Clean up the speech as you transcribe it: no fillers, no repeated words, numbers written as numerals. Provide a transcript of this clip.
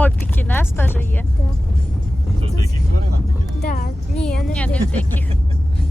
О, пікінес теж є. Це в диких тваринах такі? Да, ні, не Ні, не в диких.